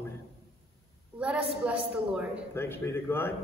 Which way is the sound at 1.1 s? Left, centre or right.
Centre.